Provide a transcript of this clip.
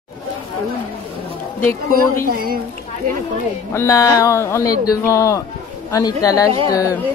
Des coris. On est devant un étalage de.